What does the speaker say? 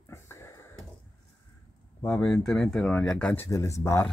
Qua evidentemente erano gli agganci delle sbarre.